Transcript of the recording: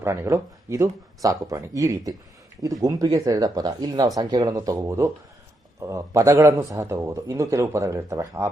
ಪ್ರಾಣಿಗಳು, ಇದು ಸಾಕು ಪ್ರಾಣಿ. ಈ ರೀತಿ ಇದು ಗುಂಪಿಗೆ ಸೇರಿದ ಪದ. ಇಲ್ಲಿ ನಾವು ಸಂಖ್ಯೆಗಳನ್ನು ತಗೋಬೋದು, ಪದಗಳನ್ನು ಸಹ ತಗೋಬೋದು. ಇನ್ನೂ ಕೆಲವು ಪದಗಳಿರ್ತವೆ. ಆ